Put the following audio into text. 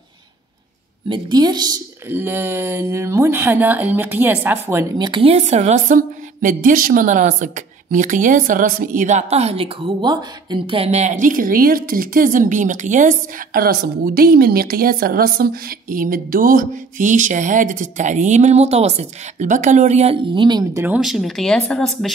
ما ديرش المنحنى، المقياس عفوا، مقياس الرسم ما ديرش من راسك. مقياس الرسم إذا عطاه لك هو، انت ما عليك غير تلتزم بمقياس الرسم، ودايما مقياس الرسم يمدوه في شهادة التعليم المتوسط. البكالوريا اللي ما يمدلهمش مقياس الرسم باش.